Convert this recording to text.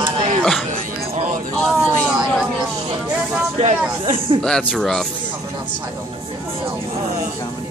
That's rough.